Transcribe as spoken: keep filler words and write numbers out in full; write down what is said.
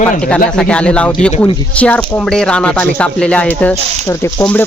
Party करण्यासाठी आलेलो आहोत. एकूण चार कोंबडे रानात आम्ही कापलेले आहेत, तर ते कोंबडे.